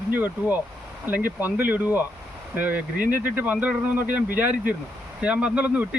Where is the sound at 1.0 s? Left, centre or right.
Right.